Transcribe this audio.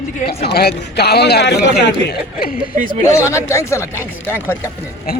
కామంగా. అన్న, thanks అన్న, thanks thanks. కొరికేస్తాను.